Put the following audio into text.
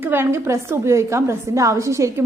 നിങ്ങൾക്ക് വേണമെങ്കിൽ പ്രസ് ഉപയോഗിക്കാം. പ്രസ്സിന്റെ ആവശ്യം ശരിക്കും